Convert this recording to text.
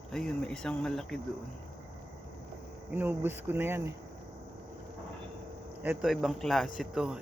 Ayun, may isang malaki doon. Inubos ko na yan eh. Ito, ibang klase to.